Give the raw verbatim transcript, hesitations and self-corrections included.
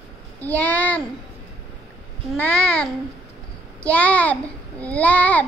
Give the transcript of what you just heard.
Yam, mam, cab, lab.